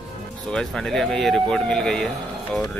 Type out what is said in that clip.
So guys finally हमें ये report मिल गई है और।